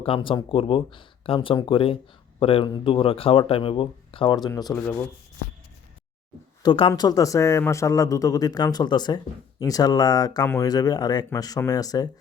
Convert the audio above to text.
কামসাম করব, কামসাম করে পরে দুপুরে খাওয়ার টাইম হবো, খাওয়ার জন্য চলে যাব। তো কাম চলতেছে মাশাআল্লাহ, দ্রুতগতির কাম চলতেছে, ইনশাল্লাহ কাম হয়ে যাবে। আর এক মাস সময় আছে।